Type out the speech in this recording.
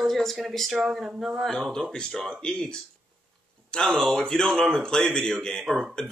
Told you I was going to be strong and I'm not. No, don't be strong. Eat. I don't know, if you don't normally play video game or